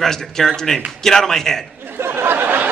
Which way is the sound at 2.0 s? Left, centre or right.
Right.